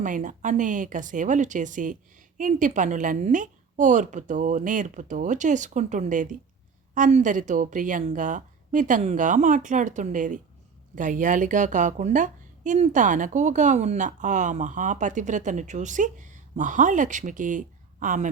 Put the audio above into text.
అనేక సేవలు చేసి ఇంటి పనులన్నీ ఓర్పుతో నేర్పుతో చేసుకుంటుండేది. అందరితో ప్రియంగా మితంగా మాట్లాడుతుండేది. గయ్యాలిగా కాకుండా ఇంత అణకువగా ఉన్న ఆ మహాపతివ్రతను చూసి మహాలక్ష్మికి ఆమె